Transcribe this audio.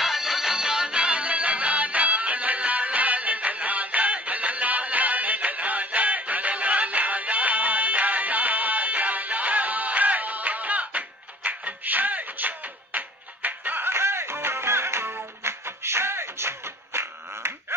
(no speech)